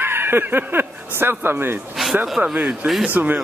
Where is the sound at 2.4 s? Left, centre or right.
Right.